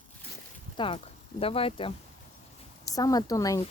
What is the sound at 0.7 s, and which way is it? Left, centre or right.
Speech, centre.